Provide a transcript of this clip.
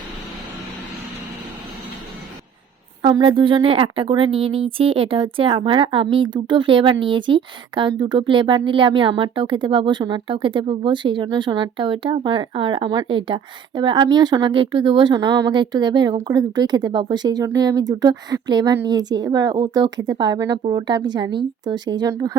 আমরা দুজনে একটা করে নিয়ে নিয়েছি। এটা হচ্ছে আমার, আমি দুটো ফ্লেভার নিয়েছি, কারণ দুটো ফ্লেভার নিলে আমি আমারটাও খেতে পাবো, সোনারটাও খেতে পাবো, সেই জন্য সোনারটাও এটা আমার আর আমার এটা। এবার আমিও সোনাকে একটু দেবো, সোনাও আমাকে একটু দেবে, এরকম করে দুটোই খেতে পাবো, সেই জন্যই আমি দুটো ফ্লেভার নিয়েছি। এবার ও তো খেতে পারবে না পুরোটা, আমি জানি, তো সেই জন্য।